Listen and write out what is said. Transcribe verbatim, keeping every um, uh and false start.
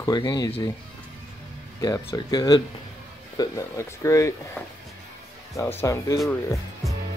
Quick and easy. Gaps are good. Fitment looks great. Now it's time to do the rear.